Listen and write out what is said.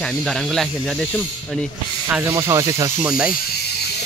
हामी धरानको लागि खेल्न जाँदैछौँ। अनि आज मसँग चाहिँ छ सुमन भाइ।